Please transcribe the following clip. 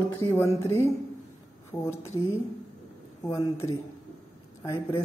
4313 4313. I press.